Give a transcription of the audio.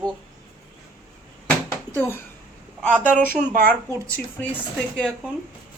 তো আদা রসুন বার করছি ফ্রিজ থেকে এখন।